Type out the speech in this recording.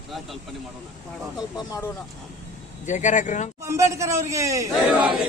ಕಲ್ಪನೆ ಮಾಡೋಣ. ಸಂಕಲ್ಪ ಮಾಡೋಣ. ಜಯಕರ. ಅಂಬೇಡ್ಕರ್ ಅವರಿಗೆ.